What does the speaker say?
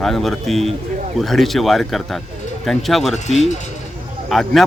झाडांवरती कुऱ्हाडीचे वार करतात, त्यांच्यावरती आज्ञा.